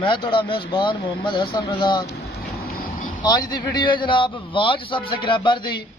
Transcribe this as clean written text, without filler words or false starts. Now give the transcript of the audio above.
میں تہاڈا میزبان محمد حسن رضا۔ اج دی ویڈیو ہے جناب واچ سبسکرائبر دی۔